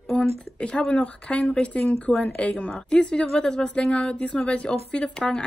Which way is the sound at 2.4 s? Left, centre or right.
Left.